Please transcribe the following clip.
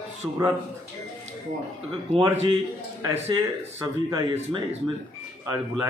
सुब्रत कुंवर जी, ऐसे सभी का इसमें आज बुलाया।